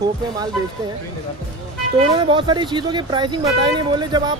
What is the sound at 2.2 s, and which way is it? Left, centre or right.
Speech, centre.